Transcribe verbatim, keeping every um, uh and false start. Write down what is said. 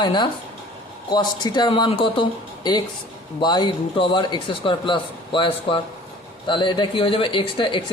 Minus cos থিটার মান কত? X by root over x square plus y square। তাহলে এটা কি হয়ে যাবে? Extra x.